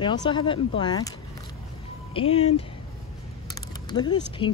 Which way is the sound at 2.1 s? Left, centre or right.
Centre.